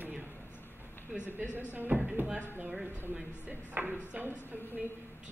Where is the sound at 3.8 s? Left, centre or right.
Right.